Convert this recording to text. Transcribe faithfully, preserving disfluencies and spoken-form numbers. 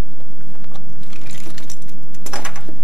(no speech)